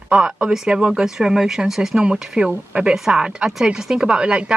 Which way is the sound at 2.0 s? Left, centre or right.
Centre.